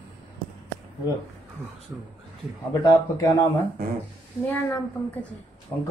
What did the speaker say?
हाँ बेटा, आपका क्या नाम है? मेरा नाम पंकज है। पंकज।